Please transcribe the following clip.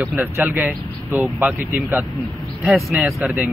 Opener चल गए तो बाकी टीम का तहस नहस कर देंगे।